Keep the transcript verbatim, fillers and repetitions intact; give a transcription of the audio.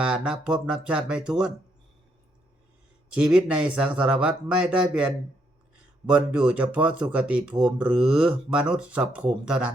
นับภพนับชาติไม่ถ้วน ชีวิตในสังสารวัฏไม่ได้เบียน บนอยู่เฉพาะสุคติภูมิหรือมนุษย์ภูมิเท่านั้น